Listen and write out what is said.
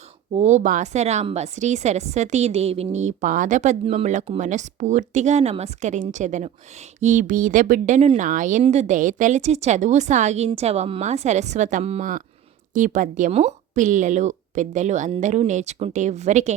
ఓ బాసరాంబ శ్రీ సరస్వతీదేవి, నీ పాదపద్మములకు మనస్ఫూర్తిగా నమస్కరించెదను. ఈ బీదబిడ్డను నాయందు దయతలిచి చదువు సాగించవమ్మా సరస్వతమ్మ. ఈ పద్యము పిల్లలు పెద్దలు అందరూ నేర్చుకుంటే ఎవరికైనా.